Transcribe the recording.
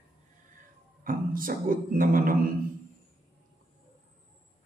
Ang sagot naman ng